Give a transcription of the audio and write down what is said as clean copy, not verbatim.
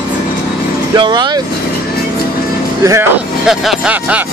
You all right? Yeah.